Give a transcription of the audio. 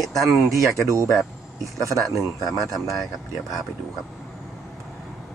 ท่านที่อยากจะดูแบบอีกลักษณะหนึ่งสามารถทำได้ครับ เดี๋ยวพาไปดูครับ